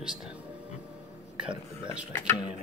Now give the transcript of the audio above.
Just cut it the best I can.